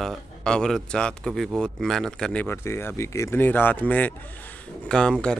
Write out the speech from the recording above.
औरत जात को भी बहुत मेहनत करनी पड़ती है। अभी इतनी रात में काम कर।